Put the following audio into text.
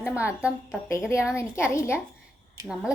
മാത്രം പ്രത്യേകതയാണെന്ന് എനിക്കറിയില്ല. നമ്മൾ.